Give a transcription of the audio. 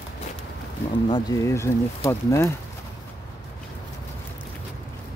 Mam nadzieję, że nie wpadnę.